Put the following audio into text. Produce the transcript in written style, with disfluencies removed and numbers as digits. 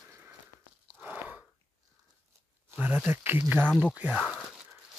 Guardate che gambo che ha.